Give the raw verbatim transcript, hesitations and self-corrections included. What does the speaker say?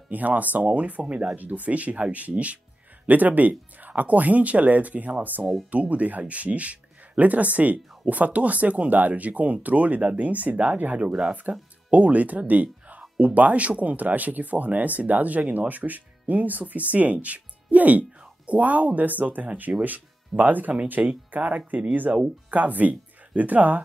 Em relação à uniformidade do feixe de raio-x. Letra B, a corrente elétrica em relação ao tubo de raio-x. Letra C, o fator secundário de controle da densidade radiográfica. Ou letra D, o baixo contraste que fornece dados diagnósticos insuficientes. E aí, qual dessas alternativas basicamente aí caracteriza o K V? Letra A,